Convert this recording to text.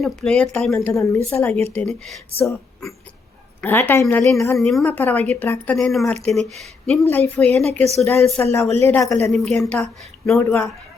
Prayer time ಅಂತ ನಾನು ಮೀಸಲಾಗಿರ್ತೇನೆ. So ಆ ಟೈಮ್ನಲ್ಲಿ ನಾನು ನಿಮ್ಮ ಪರವಾಗಿ ಪ್ರಾರ್ಥನೆಯನ್ನು ಮಾಡ್ತೀನಿ. ನಿಮ್ಮ ಲೈಫು ಏನಕ್ಕೆ ಸುಧಾರಿಸಲ್ಲ, ಒಳ್ಳೆಯದಾಗಲ್ಲ ನಿಮಗೆ ಅಂತ ನೋಡುವ.